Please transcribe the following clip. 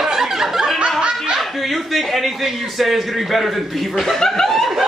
Do you think anything you say is going to be better than Beaver?